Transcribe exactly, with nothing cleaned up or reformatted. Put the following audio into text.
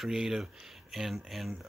Creative and, and